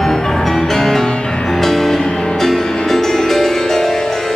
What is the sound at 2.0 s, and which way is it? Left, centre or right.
Music, left.